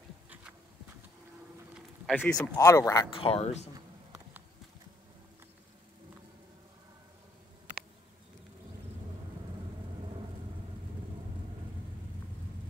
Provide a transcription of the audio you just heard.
I see some auto rack cars.